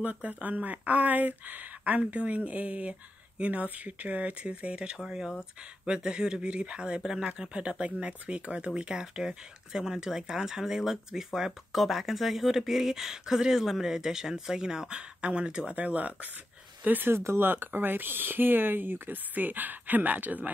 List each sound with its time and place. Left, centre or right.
0.0 s speech: right; by 11.5 s centre
11.7 s speech: centre; by 15.7 s right
15.7 s speech: right
16.8 s speech: right
17.1 s speech: right